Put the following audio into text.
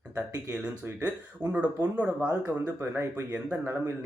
தட்டி கேளுன்னு சொல்லிட்டு, உன்னோட பொண்ணோட வாழ்க்கை வந்து இப்போ எந்த நிலைமையில.